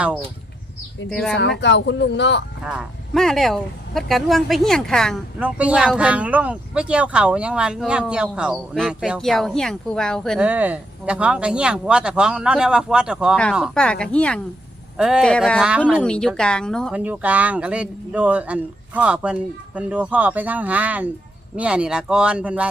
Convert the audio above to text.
า เป็นผู้สาวเก่าคุณลุงเนาะ ค่ะ มาแล้วเพิ่นก็ล่วงไปเฮียงข้าง ลงไปเฮียงทางลงไปเกี่ยวเขายังว่าย่ามเกี่ยวเขานะ ไปเกี่ยวเฮียงผู้บ่าวเพิ่น เออแต่ของก็เฮียงผัวแต่ของเนาะเนี่ยว่าผัวแต่ของ ค่ะ เนาะ คุณป้าก็เฮียง เออ แต่ว่า ก็ถาม คุณลุงนี่อยู่กลางเนาะ เพิ่นอยู่กลางก็เลยโดอันข้อเพิ่นเพิ่นดูข้อไปทางหาอันเมียนี่ละก่อนเพิ่นว่า